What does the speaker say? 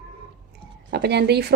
അപ്പോൾ ഞാൻ ഈ